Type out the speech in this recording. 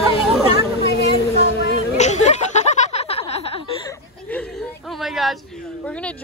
Oh my gosh, we're gonna.